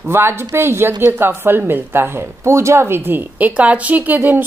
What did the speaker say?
वाजपेय यज्ञ का फल मिलता है। पूजा विधि। एकादशी के दिन